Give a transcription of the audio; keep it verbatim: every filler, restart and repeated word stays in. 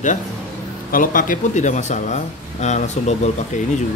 Udah. Kalau pakai pun tidak masalah, uh, langsung double pakai ini juga.